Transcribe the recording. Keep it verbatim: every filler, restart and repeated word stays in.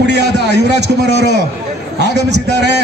ಕುಡಿಯಾದ ಯುವ ರಾಜ್ಕುಮಾರ್ ಅವರು ಆಗಮಿಸಿದ್ದಾರೆ.